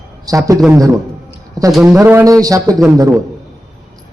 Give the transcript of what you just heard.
शापित गंधर्व. आता गंधर्व आणि शापित गंधर्व.